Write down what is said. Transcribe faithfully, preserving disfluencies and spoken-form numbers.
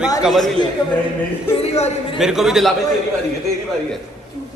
Cover भी ले। तेरी बारी। मेरे को भी दिला भाई, तेरी बारी है, तेरी बारी है।